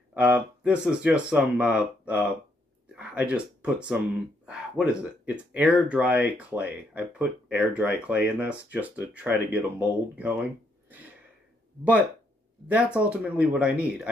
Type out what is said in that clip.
This is just some, I just put some, what is it? It's AirDry clay. I put air dry clay in this just to try to get a mold going. But that's ultimately what I need.